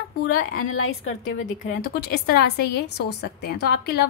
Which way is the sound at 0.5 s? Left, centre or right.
Left.